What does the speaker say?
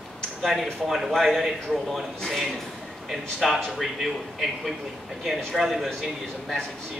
They need to find a way. They need to draw a line in the sand and start to rebuild, and quickly. Again, Australia versus India is a massive series.